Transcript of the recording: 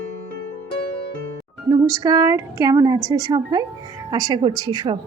নমস্কার, কেমন আছো সবাই? আশা করছি সব।